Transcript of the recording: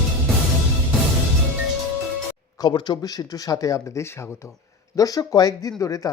খবর 24x7 আপনাদের স্বাগত। দর্শক, কয়েকদিন ধরে।